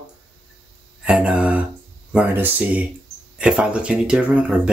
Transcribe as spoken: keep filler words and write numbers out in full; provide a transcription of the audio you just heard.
And uh, we're gonna see if I look any different or better.